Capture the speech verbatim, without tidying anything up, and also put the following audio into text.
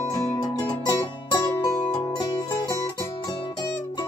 (no speech)